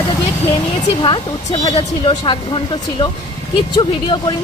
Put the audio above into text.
দিয়ে খেয়ে নিয়েছি ভাত, উচ্ছে ভাজা ছিল, শাক ঘন্ট ছিল, কিচ্ছু ভিডিও করিনি।